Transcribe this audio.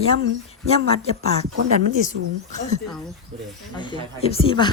ยามวัดอย่าปาก ความดันมันสิสูง เอา FC ว่า